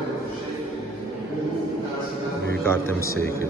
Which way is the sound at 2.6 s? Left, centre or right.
Centre.